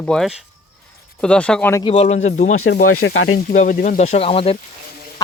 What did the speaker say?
বয়স। তো দর্শক, অনেকেই বলবেন যে 2 মাসের বয়সে কাটিং কীভাবে দিবেন। দর্শক, আমাদের